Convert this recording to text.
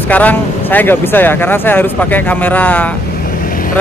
Sekarang saya nggak bisa ya, karena saya harus pakai kamera.